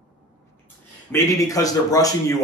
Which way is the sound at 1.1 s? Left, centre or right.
Centre.